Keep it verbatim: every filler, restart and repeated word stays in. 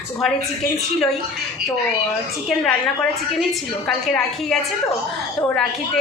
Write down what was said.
ঘরে চিকেন ছিলই, তো চিকেন রান্না করা চিকেনই ছিল। কালকে রাখি গেছে তো, তো রাখিতে।